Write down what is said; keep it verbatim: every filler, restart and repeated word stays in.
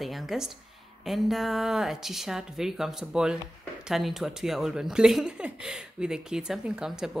The youngest. And uh, a t-shirt, very comfortable, turn into a two-year-old when playing with the kids, something comfortable.